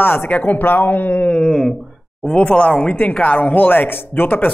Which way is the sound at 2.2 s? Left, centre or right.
Left.